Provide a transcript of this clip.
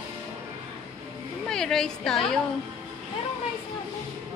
May rice tayo. Merong rice nga.